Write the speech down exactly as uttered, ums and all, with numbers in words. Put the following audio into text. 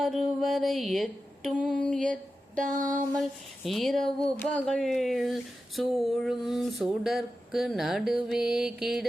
வரை எட்டும் எட்டாமல் இரவு பகல் சூழும் சுடர்க்கு நடுவே கிட.